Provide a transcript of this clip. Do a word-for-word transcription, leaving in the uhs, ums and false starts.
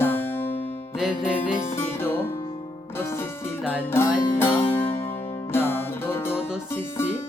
La, re, re, re, si, do, do, si, si, la, la, la, la, do, do, do, si, si.